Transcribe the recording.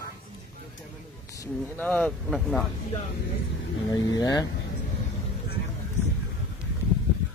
ꯏꯁꯤꯡ ꯏꯅꯛ ꯅꯛꯅ ꯂꯩꯔꯦ꯫